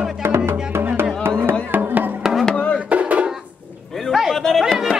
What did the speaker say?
వీళ్ళు ఉండిపోతారే.